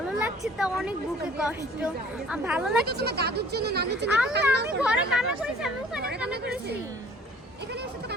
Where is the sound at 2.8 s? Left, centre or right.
Right.